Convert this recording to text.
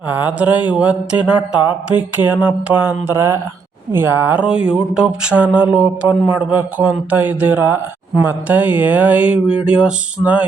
ಆದರೆ ಇವತ್ತಿನ ಟಾಪಿಕ್ ಏನಪ್ಪ ಅಂದರೆ, ಯಾರು YouTube channel open ಮಾಡಬೇಕು ಅಂತ ಇದ್ದೀರಾ ಮತ್ತು AI ವಿಡಿಯೋಸ್ನ.